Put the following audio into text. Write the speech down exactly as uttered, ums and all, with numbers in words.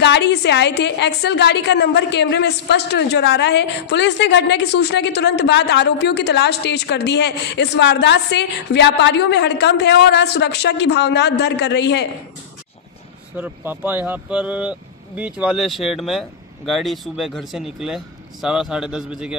गाड़ी से आए थे। एक्सल गाड़ी का नंबर कैमरे में स्पष्ट नजर आ रहा है। पुलिस ने घटना की सूचना के तुरंत बाद आरोपियों की तलाश तेज कर दी है। इस वारदात से व्यापारियों में हड़कंप है और असुरक्षा की भावना धर कर रही है। सर, पापा यहाँ पर बीच वाले शेड में गाड़ी सुबह घर से निकले सवा साढ़े दस बजे के।